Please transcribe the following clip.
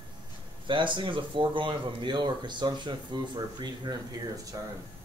Fasting is a foregoing of a meal or consumption of food for a predetermined period of time.